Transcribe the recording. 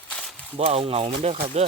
บ่เอาเหง้ามันเด้อครับเด้อ